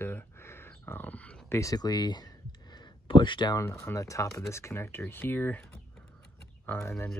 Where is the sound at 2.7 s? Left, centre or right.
Left.